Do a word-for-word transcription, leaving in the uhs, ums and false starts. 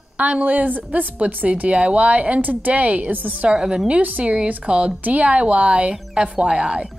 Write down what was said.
I'm Liz, this is Blitzy D I Y, and today is the start of a new series called D I Y F Y I.